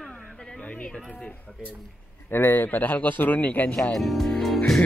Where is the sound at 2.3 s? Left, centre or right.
Left.